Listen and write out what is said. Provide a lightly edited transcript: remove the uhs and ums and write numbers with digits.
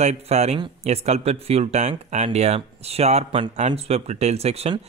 Side fairing, a sculpted fuel tank and a sharp and unswept tail section.